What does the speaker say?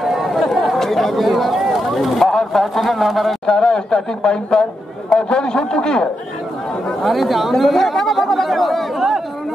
बाहर बेहतरीन हमारा इशारा स्टार्टिंग पॉइंट पर और जोड़ी छूट चुकी है। अरे जाओ।